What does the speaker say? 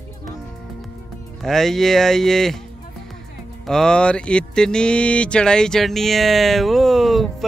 आइए आइए, और इतनी चढ़ाई चढ़नी है वो ऊपर।